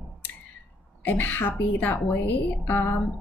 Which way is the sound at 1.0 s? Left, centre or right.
Left.